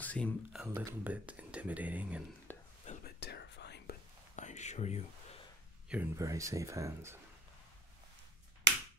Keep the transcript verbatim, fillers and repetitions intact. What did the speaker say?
Seem a little bit intimidating and a little bit terrifying, but I assure you, you're in very safe hands.